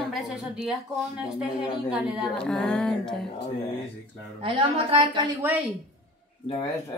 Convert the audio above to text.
Hombre, esos días con este jeringa le daban. Ah, ya. Sí, claro. Ahí le vamos a traer peligüey. Ya ves.